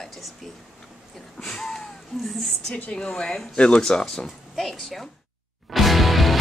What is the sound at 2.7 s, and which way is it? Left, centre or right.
A woman's voice, centre.